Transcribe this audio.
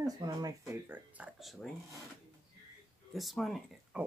Is one of my favorites, actually. This one, oh,